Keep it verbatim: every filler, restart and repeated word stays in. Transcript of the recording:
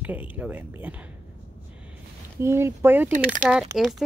Ok, lo ven bien. Y voy a utilizar este.